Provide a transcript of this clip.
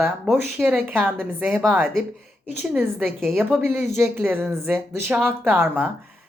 Boş yere kendimizi heba edip içinizdeki yapabileceklerinizi dışa aktarma.